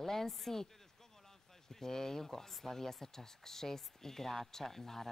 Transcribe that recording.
Valenciji, gde je Jugoslavija sa čak 6 igrača naravno.